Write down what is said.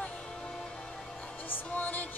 I just wanted.